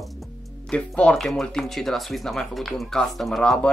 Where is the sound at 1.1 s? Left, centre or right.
Centre.